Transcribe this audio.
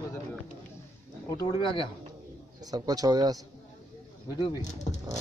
Photo वोटो भी आ गया, सब कुछ हो गया, वीडियो भी।